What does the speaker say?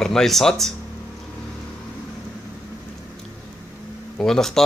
نايل سات ونختار.